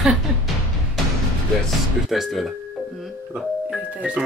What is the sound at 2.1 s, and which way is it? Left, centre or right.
Speech, centre.